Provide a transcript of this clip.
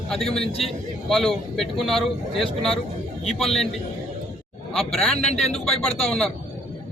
అధిగమించి వాళ్ళు పెట్టుకున్నారు, చేసుకున్నారు. ఈ పనులేంటి? ఆ బ్రాండ్ అంటే ఎందుకు భయపడతా ఉన్నారు?